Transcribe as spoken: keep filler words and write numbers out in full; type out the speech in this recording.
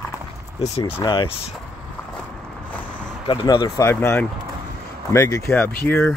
This thing's nice. Got another five nine mega cab here.